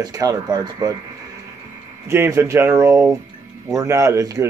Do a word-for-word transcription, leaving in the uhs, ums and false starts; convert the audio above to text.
S counterparts, but games in general were not as good.